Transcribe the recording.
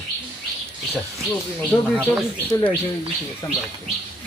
চলে আসে।